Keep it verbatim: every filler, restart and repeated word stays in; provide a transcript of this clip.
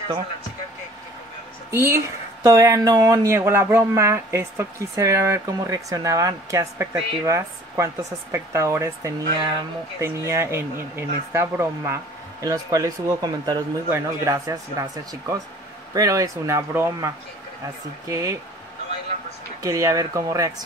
Y todavía no niego la broma. Esto quise ver a ver cómo reaccionaban, qué expectativas, cuántos espectadores tenía, tenía en, en, en esta broma, en los cuales hubo comentarios muy buenos. Gracias, gracias chicos. Pero es una broma, así que quería ver cómo reaccionaban.